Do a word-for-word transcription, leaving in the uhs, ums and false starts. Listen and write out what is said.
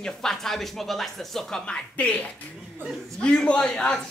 Your fat Irish mother likes to suck on my dick. You might actually.